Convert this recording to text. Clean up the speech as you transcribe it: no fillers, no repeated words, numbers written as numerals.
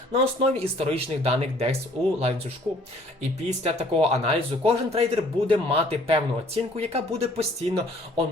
На основі історичних даних DEX у ланцюжку. І після такого аналізу кожен трейдер буде мати певну оцінку, яка буде постійно.